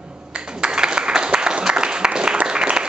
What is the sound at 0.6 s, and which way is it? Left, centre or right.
Applause, right.